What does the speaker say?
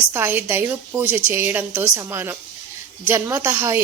స్థాయి దైవ పూజ చేయడంతో సమానం. జన్మతః.